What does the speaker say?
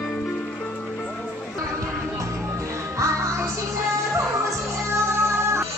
爱情的故乡。